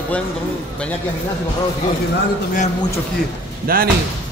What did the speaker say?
Pueden venir aquí al gimnasio y comprarlo si quieren. Al gimnasio también hay mucho aquí. Dani.